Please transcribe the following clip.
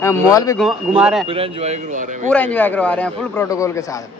Mall भी घुमा रहे हैं, पूरा एंजॉय करवा रहे हैं, पूरा एंजॉय करवा रहे हैं फुल प्रोटोकॉल के साथ।